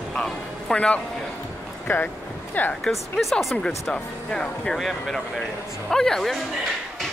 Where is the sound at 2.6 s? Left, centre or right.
Left.